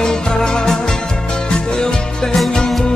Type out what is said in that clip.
Comprar. Eu tenho.